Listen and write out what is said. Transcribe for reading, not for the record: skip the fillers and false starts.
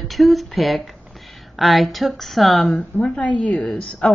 Toothpick, I took some, what did I use? Oh,